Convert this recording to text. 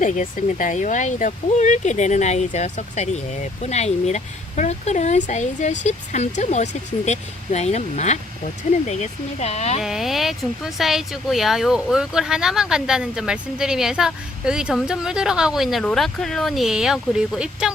되겠습니다. 이 아이도 붉게 되는 아이죠. 속살이 예쁜 아이입니다. 로라클은 사이즈 13.5cm인데 이 아이는 15,000원 되겠습니다. 네, 중품 사이즈고요. 요 얼굴 하나만 간다는 점 말씀드리면서 여기 점점 물들어가고 있는 로라클론이에요. 그리고 입장